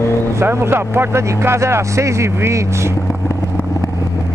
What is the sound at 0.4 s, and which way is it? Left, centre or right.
Speech, right.